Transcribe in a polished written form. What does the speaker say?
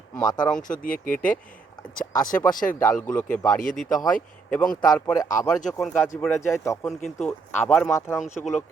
মাথার অংশ দিয়ে কেটে আশেপাশের ডালগুলোকে বাড়িয়ে দিতে হয় এবং তারপরে আবার যখন গাছ বেড়ে যায় তখন কিন্তু আবার মাথার অংশগুলো।